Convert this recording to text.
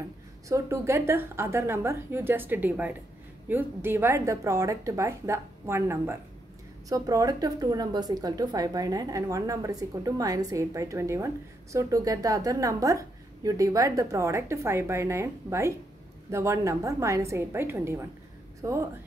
So to get the other number, you just divide. You divide the product by the one number. So product of two numbers equal to 5 by 9 and one number is equal to minus 8 by 21. So to get the other number, you divide the product 5 by 9 by the one number minus 8 by 21. So